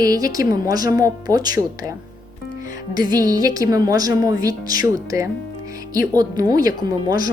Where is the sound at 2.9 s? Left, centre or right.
Centre.